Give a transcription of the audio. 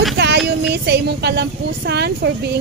Kaayo mi sa imong kalampusan for being.